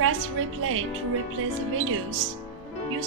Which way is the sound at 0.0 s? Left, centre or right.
Right.